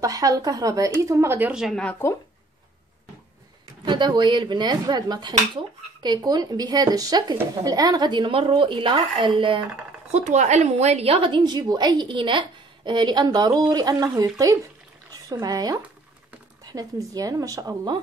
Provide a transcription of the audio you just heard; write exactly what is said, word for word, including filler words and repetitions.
الطحان الكهربائي، ثم غادي نرجع معكم. هذا هو يا البنات بعد ما طحنته كيكون بهذا الشكل. الآن غادي نمروا إلى الخطوة الموالية. غادي نجيبوا اي اناء لأن ضروري انه يطيب. شفتوا معايا طحنات مزيان ما شاء الله.